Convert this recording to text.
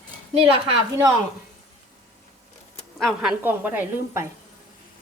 นี่ราคาพี่น้อง เอาหันกล่องบ่ได้ลืมไป